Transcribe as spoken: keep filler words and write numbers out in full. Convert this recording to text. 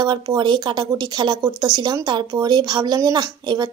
দেওয়ার পরে কাটাকুটি খেলা করতেছিলাম, তারপরে ভাবলাম যে না এবার।